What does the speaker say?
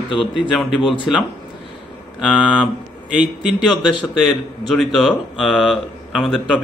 গতি যেমনটি বলছিলাম, এই তিনটি অধ্যায়ের সাথে জড়িত আমাদের টপিক।